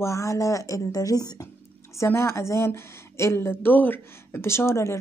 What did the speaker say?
وعلى الرزق. سماع أذان الظهر بشارة.